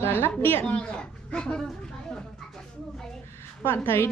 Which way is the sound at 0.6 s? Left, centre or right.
Left.